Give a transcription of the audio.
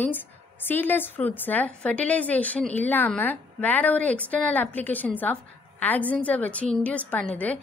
Means seedless ஃப்ரூட்ஸை fertilisation இல்லாமல் வேற ஒரு external applications of ஆக்சின்ஸை வச்சு இன்டியூஸ் பண்ணுது.